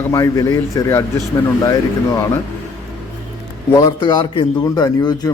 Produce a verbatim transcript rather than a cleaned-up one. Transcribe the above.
ഭാഗമായി വിലയിൽ ചെറിയ അഡ്ജസ്റ്റ്മെന്റ് ഉണ്ടായിരിക്കുന്നതാണ്. വളർത്തുകാർക്ക് എന്തുകൊണ്ട് അനുയോജ്യം.